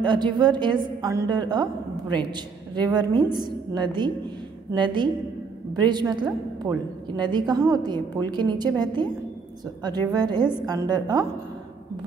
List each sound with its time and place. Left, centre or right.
0.0 s a woman's voice: centre